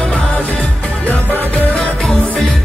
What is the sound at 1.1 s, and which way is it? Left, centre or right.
Music, left.